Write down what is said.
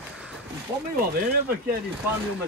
Un po' mi va bene perché risparmio.